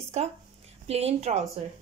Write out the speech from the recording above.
इसका plane trouser.